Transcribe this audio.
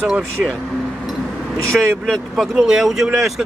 Вообще. Еще и, блядь, погнул. Я удивляюсь, как.